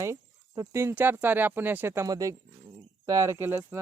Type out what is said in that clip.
नाही, तर 3-4 चारे आपण या शेतामध्ये तयार केले.